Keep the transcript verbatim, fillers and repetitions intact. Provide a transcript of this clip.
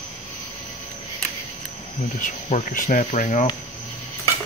We'll just work your snap ring off.